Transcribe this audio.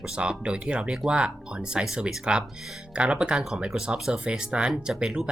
Microsoft โดยที่เราเรียกว่า On-Site Service ครับ การรับประกันของ Microsoft Surface นั้นจะเป็นรูป